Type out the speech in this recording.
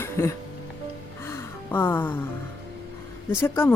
와, 근데 색감은.